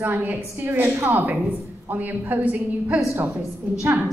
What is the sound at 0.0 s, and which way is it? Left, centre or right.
A woman's voice, right.